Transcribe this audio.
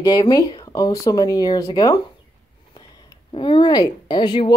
Gave me oh so many years ago. All right, as you